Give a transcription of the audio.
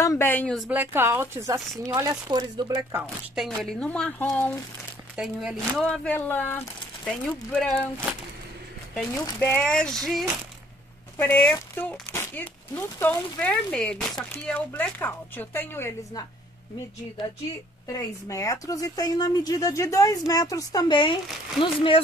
Também os blackouts, assim, olha as cores do blackout. Tenho ele no marrom, tenho ele no avelã, tenho branco, tenho bege, preto e no tom vermelho. Isso aqui é o blackout. Eu tenho eles na medida de 3 metros e tenho na medida de 2 metros também, nos mesmos.